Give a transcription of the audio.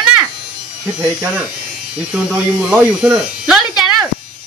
Nè. Thế thế cha nè, đi tuần rồi dùng một lo yêu thế nè. Lo đi cha đâu.